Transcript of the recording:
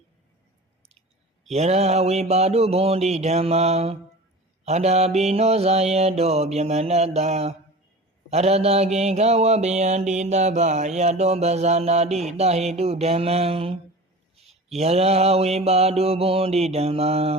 Yadā have pātubhavanti dhammā, ātāpino jhāyato brāhmaṇassa, atthassa kaṅkhā vappayanti sabbā, yato pajānāti sahetu dhammaṃ. Yadā have pātubhavanti dhammā,